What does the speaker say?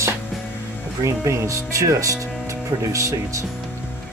Of green beans just to produce seeds.